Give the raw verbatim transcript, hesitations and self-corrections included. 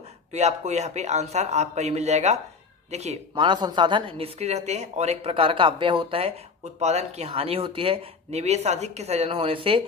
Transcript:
तो ये आपको यहाँ पे आंसर आपका ये मिल जाएगा। देखिए, मानव संसाधन निष्क्रिय रहते हैं और एक प्रकार का अपव्यय होता है, उत्पादन की हानि होती है, निवेश अधिक के सृजन होने से।